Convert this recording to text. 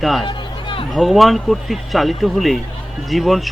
কাজ ভগবান কর্তৃক চালিত হলে জীবন।